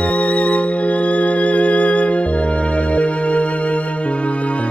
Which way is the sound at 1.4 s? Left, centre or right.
Left.